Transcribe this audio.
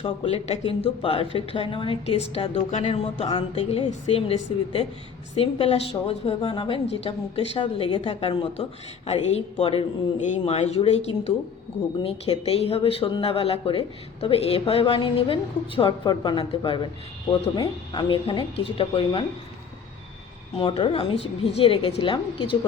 সকলেরটা কিন্তু পারফেক্ট হয় না, মানে টেস্টটা দোকানের মতো আনতে গেলে সেম রেসিপিতে সিম্পল আর সহজভাবে বানাবেন, যেটা মুখের স্বাদ লেগে থাকার মতো। আর এই মাস জুড়েই কিন্তু ঘুগনি খেতেই হবে সন্ধ্যাবেলা করে। তবে এভাবে বানিয়ে নেবেন, খুব ঝটপট বানাতে পারবেন। প্রথমে আমি এখানে কিছুটা পরিমাণ মটর আমি ভিজিয়ে রেখেছিলাম কিছুক্ষণ।